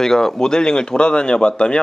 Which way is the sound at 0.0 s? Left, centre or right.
Centre.